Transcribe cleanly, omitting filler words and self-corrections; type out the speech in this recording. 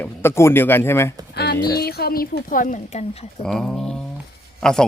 ตระกูลเดียวกันใช่ไหม มีเขามีภูพรเหมือนกันค่ะ อ๋อ ตรงนี้ อ่ะสอง